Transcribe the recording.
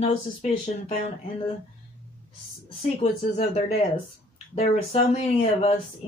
No suspicion found in the sequences of their deaths. There were so many of us.